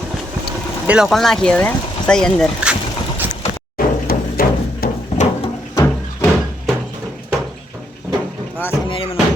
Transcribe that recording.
ડેલો ખોલ નાખીએ હવે સહી અંદર. વાહ, મેળી.